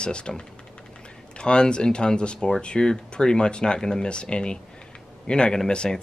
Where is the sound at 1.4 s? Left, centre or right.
Left.